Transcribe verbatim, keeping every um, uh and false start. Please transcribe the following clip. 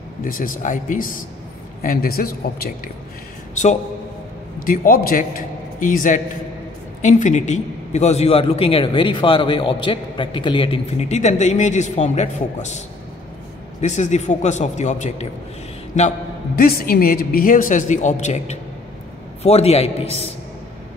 This is eyepiece and this is objective. So the object is at infinity because you are looking at a very far away object, practically at infinity, then the image is formed at focus. This is the focus of the objective. Now this image behaves as the object for the eyepiece.